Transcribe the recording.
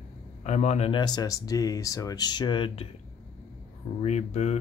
I'm on an SSD, so it should reboot.